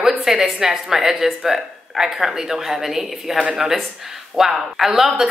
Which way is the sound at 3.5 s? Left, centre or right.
Centre.